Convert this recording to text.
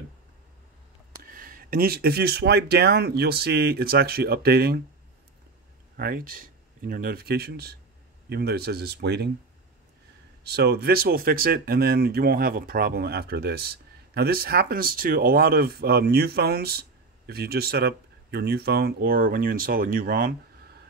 And if you swipe down, you'll see it's actually updating, right, in your notifications, even though it says it's waiting. So this will fix it, and then you won't have a problem after this. Now this happens to a lot of new phones if you just set up your new phone or when you install a new ROM.